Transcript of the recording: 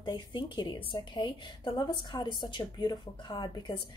They think it is, okay? The Lovers card is such a beautiful card because